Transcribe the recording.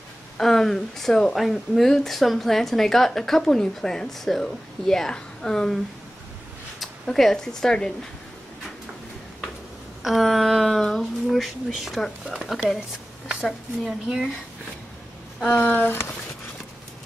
So I moved some plants and I got a couple new plants, so yeah. Okay, let's get started. Where should we start from? Okay, let's start from down here.